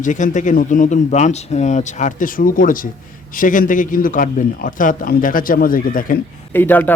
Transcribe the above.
যেখান থেকে নতুন নতুন ব্রাঞ্চ ছাড়তে শুরু করেছে সেখান থেকে কিন্তু কাটবেন। অর্থাৎ আমি দেখাচ্ছি আপনাদেরকে, দেখেন এই ডালটা।